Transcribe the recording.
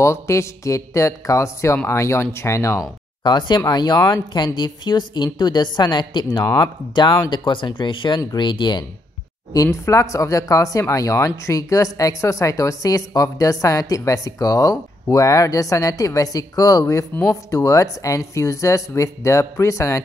Voltage-gated calcium ion channel. Calcium ion can diffuse into the synaptic knob down the concentration gradient. Influx of the calcium ion triggers exocytosis of the synaptic vesicle, where the synaptic vesicle will move towards and fuses with the presynaptic.